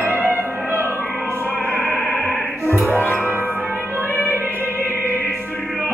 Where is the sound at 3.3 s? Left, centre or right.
Right.